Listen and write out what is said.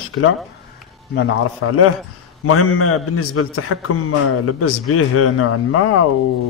مشكلة ما نعرف علاه. مهم بالنسبة للتحكم لبس به نوعا ما.